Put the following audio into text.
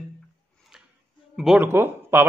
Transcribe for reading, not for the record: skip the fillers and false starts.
Board को power.